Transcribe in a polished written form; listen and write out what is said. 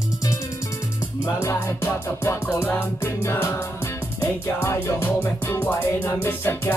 Mä lähden täältä pako lämpimään, enkä aio homehtua enää missäkään.